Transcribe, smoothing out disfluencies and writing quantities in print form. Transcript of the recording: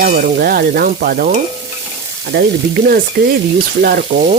வருங்க. அதுதான் பதம். அதாவது இது பிகினர்ஸ்க்கு இது யூஸ்ஃபுல்லாக இருக்கும்.